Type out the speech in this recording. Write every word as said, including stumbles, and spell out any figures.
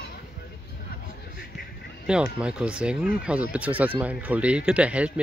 Ja, und mein Cousin, also beziehungsweise mein Kollege, der hält mir